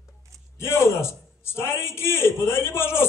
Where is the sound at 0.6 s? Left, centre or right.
Left.